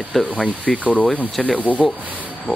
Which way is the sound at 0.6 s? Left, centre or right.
Left.